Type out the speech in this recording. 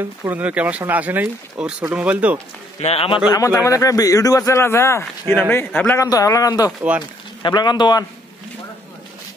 কোনোদিনও ক্যামেরার সামনে আসে নাই, ওর ছোট মোবাইল তো। না, আমার একটা ইউটিউবার চ্যানেল আছে, হ্যাঁ, কি নাম? হেবলাকান্ত, হেবলাকান্ত ওয়ান, হেবলাকান্ত ওয়ান।